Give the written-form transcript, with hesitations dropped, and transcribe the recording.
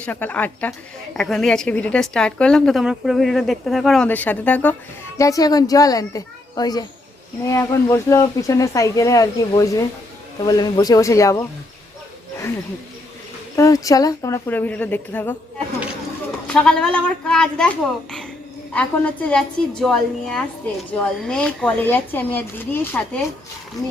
সকাল 8টা, এখন দিয়ে আজকে ভিডিওটা স্টার্ট করলাম। তো তোমরা পুরো ভিডিওটা দেখতে থাকো আর আমাদের সাথে থাকো। যাচ্ছি এখন জল আনতে। ওই যে মেয়ে এখন বসলো পিছনে সাইকেলে আর কি বসবে, তো বললো আমি বসে বসে যাব। তো চলো তোমরা পুরো ভিডিওটা দেখতে থাকো। সকালবেলা আমার কাজ দেখো, এখন হচ্ছে যাচ্ছি জল নিয়ে আসতে। জল নেই, কলে যাচ্ছি আমি আর দিদির সাথে।